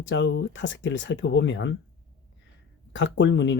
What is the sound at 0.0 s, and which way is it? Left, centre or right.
Speech, left.